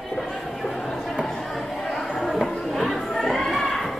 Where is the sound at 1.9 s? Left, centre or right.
Centre.